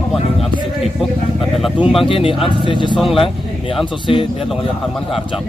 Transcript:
Aning ansi thepo, lapen latum abangke ne ansose chesong lang, ne ansose det longri apharman ke arjap.